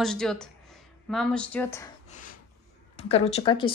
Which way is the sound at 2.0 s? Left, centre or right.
Left.